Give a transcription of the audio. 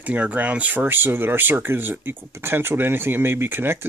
Our grounds first so that our circuit is at equal potential to anything it may be connected.